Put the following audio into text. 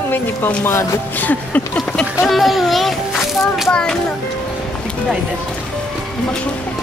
Мені помаду. Мені помаду. Ти куди йдеш? В маршрутку?